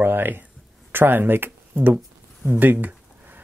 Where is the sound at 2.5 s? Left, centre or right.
Right.